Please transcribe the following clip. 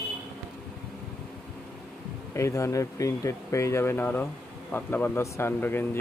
এই ধরনের প্রিন্টেড পেয়ে যাবেন আরও পাতলা পাতলা স্যান্ডো গেঞ্জি।